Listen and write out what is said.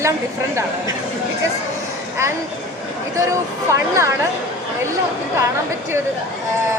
എല്ലാം ഡിഫറെന്റ് ആണ് because and ഇതൊരു ഫണ്ണാണ്, എല്ലാവർക്കും കാണാൻ പറ്റിയൊരു.